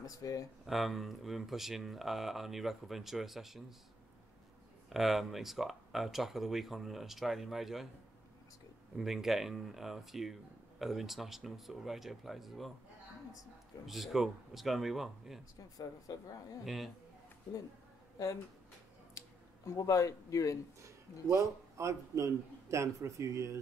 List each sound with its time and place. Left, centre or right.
0.0 s speech: left
0.7 s speech: centre
4.8 s speech: centre
8.9 s speech: centre
13.8 s speech: centre
16.1 s speech: left
16.6 s speech: centre
19.1 s a sound: left
20.8 s a man's voice: right